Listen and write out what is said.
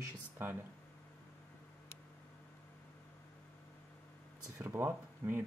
Стали. Циферблат имеет.